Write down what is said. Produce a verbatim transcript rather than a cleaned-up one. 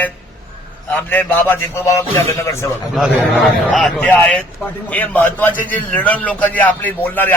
आपले बाबा दीपक बाबा कुठे आपले नगरसेवक, हा, ते आहेत. हे महत्वाचे जे लीडर लोक जे आपली बोलणारे.